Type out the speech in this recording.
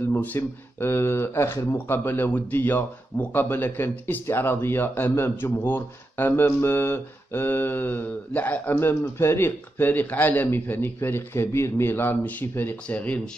الموسم. آخر مقابلة ودية، مقابلة كانت استعراضية أمام جمهور، أمام فريق عالمي، فريق كبير، ميلان ماشي فريق صغير.